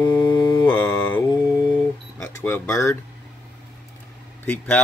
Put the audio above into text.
About 12 bird. Peak power.